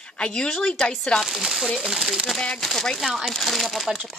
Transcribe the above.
I usually dice it up and put it in freezer bags. So right now I'm cutting up a bunch of